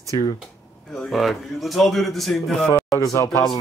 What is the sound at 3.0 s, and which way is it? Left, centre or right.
Speech, left.